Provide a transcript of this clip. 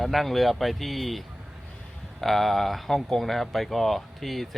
นั่งเรือไปที่ ฮ่องกงนะครับ ไปก็ที่